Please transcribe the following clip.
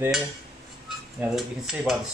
There. Now that you can see by the